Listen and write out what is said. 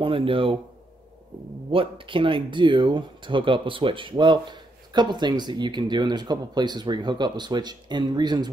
Want to know, what can I do to hook up a switch? Well, a couple things that you can do, and there's a couple places where you can hook up a switch and reasons.